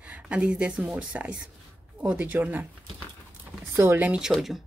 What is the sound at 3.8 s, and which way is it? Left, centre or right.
Speech, right.